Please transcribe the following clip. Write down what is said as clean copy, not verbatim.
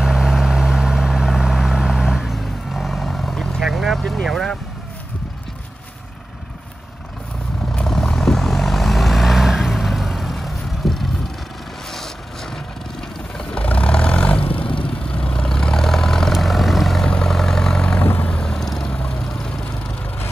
ดินแข็งนะครับดินเหนียวนะครับ